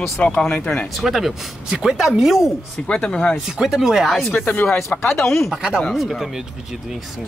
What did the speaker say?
Mostrar o carro na internet. 50 mil. 50 mil? 50 mil reais. 50 mil reais? Mais 50 mil reais pra cada um? Pra cada um? 50 mil dividido em 5.